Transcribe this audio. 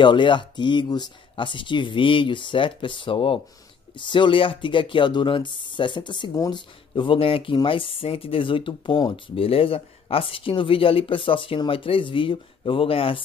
Ó, ler artigos, assistir vídeos, certo, pessoal? Ó, se eu ler artigo aqui, ó, durante 60 segundos, eu vou ganhar aqui mais 118 pontos, beleza? Assistindo o vídeo ali, pessoal, assistindo mais 3 vídeos, eu vou ganhar.